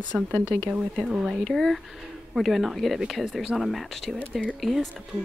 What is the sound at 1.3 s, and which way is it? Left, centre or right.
Speech, centre.